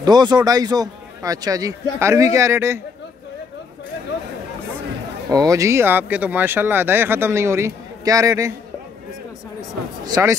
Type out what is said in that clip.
200 250। अच्छा जी, अरबी क्या रेट है? ओ जी आपके तो माशाल्लाह अदाई ख़त्म नहीं हो रही। क्या रेट है? 750।